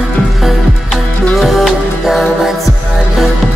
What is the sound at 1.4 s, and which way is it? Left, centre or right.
Music, centre.